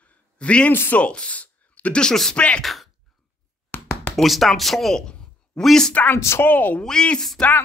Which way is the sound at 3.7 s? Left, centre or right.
Left.